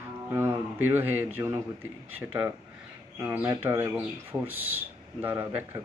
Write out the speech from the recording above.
বিরহের যে অনুভূতি, সেটা ম্যাটার এবং ফোর্স দ্বারা ব্যাখ্যা।